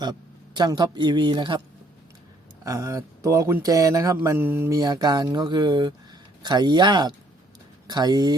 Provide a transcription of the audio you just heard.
กับช่างท็อป EV นะครับ ตัวกุญแจนะครับมันมีอาการก็คือไขยาก ไข